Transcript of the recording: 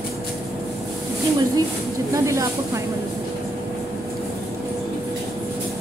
जितनी मर्ज़ी, जितना दिल आपको खाएँ मज़े से।